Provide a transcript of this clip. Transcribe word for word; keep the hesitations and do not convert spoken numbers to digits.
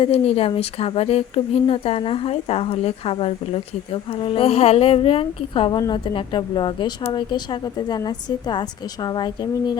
যদি নিরামিষ খাবারে একটু ভিন্নতা আনা হয় তাহলে খাবারগুলো খেতেও ভালো লাগে। হ্যালো এভরিওয়ান, কি খবর? নতুন একটা ব্লগে সবাইকে স্বাগত জানাচ্ছি। তো আজকে সব আইটেমই।